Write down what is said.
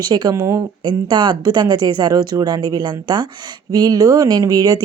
అభిషేకము ఎంత అద్భుతంగా చేశారో చూడండి వీళ్ళంతా. వీళ్ళు నేను వీడియో.